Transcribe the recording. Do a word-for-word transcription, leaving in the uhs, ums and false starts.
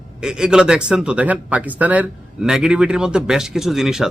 এ- এগুলো দেখছেন তো? দেখেন, পাকিস্তানের নেগেটিভিটির মধ্যে বেশ কিছু জিনিস আছে।